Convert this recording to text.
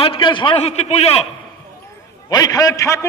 আজকে সরস্বতী পুজো, ওইখানে ঠাকুর।